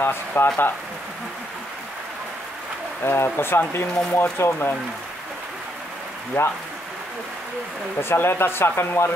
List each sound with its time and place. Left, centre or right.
0.0 s speech: left
3.0 s speech: left
6.4 s speech: left
8.0 s speech: left